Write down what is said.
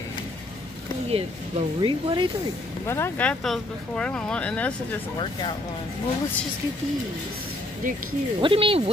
Can we get three? What are three? But I got those before. I don't want, and those are just workout ones. Well, let's just get these. They're cute. What do you mean?